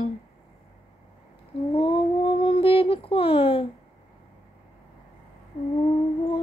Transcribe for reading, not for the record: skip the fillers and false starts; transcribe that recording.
Wow, ang baby ko ah. Wow.